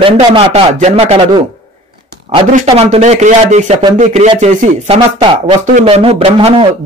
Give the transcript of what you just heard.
రెండో మాట జన్మ కలదు. అదృష్టవంతులే క్రియాదీక్ష పొంది క్రియ చేసి సమస్త వస్తువుల్లోనూ బ్రహ్మను